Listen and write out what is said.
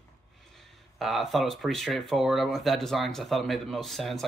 I thought it was pretty straightforward. I went with that design because I thought it made the most sense.